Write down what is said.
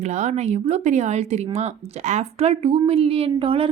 நான் எவ்வளோ பெரிய ஆள் தெரியுமா? After all $2 million.